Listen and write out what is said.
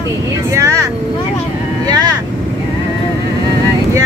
Iya. Iya.